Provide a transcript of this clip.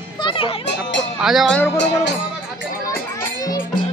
सबको सबको आ जाओ, आ जाओ, रुको रुको रुको।